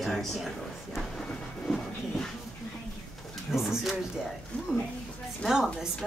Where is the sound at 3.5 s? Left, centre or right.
Centre.